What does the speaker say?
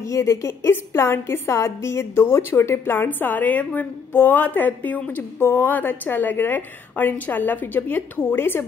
ये देखें, इस प्लांट के साथ भी ये दो छोटे प्लांट्स आ रहे हैं। मैं बहुत हैप्पी हूँ, मुझे बहुत अच्छा लग रहा है। और इंशाल्लाह फिर जब ये थोड़े से